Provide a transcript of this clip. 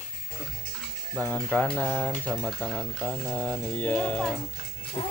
Tangan kanan sama tangan kanan, iya.